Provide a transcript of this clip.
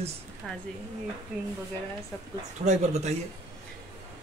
हाँ जी, ये क्रीम वगैरह सब कुछ। थोड़ा एक बार बताइए।